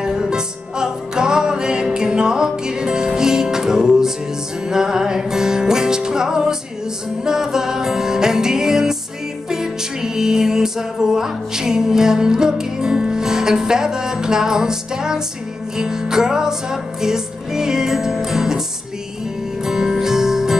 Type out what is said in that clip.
Of garlic and orchid, he closes an eye, which closes another, and in sleepy dreams of watching and looking and feather clouds dancing, he curls up his lid and sleeps.